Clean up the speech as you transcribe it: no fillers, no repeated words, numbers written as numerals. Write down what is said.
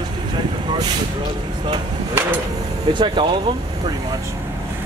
Check the cars for drugs and stuff. They checked all of them? Pretty much.